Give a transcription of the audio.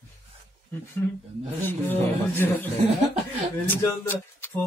Gönderdin mi? Şifreye bak şifreye. Velican da.